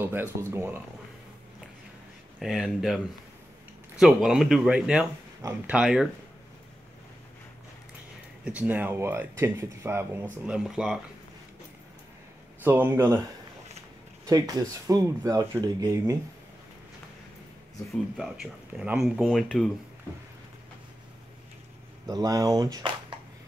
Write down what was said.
That's what's going on. And so what I'm gonna do right now, I'm tired. It's now 10:55, almost 11 o'clock. So I'm gonna take this food voucher they gave me. It's a food voucher. And I'm going to the lounge.